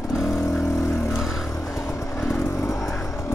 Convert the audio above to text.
(no speech)